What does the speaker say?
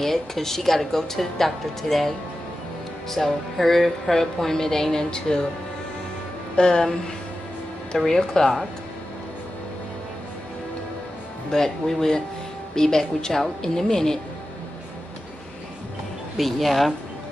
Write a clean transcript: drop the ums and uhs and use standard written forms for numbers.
Because she got to go to the doctor today. So her appointment ain't until 3 o'clock. But we will be back with y'all in a minute. But yeah.